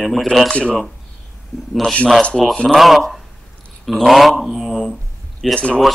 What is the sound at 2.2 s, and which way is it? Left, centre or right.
Speech, left.